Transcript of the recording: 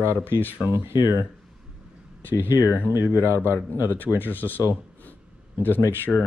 Out a piece from here to here. Let me leave it out about another 2 inches or so, and just make sure.